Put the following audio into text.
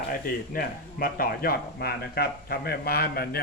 อดีตเนี่ยมาต่อยอดออกมานะครับทำให้ไม้มันเนี่ย